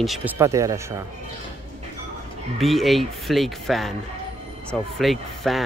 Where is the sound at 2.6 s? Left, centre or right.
Centre.